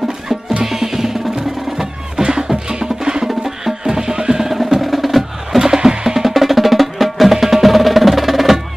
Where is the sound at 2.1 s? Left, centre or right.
Right.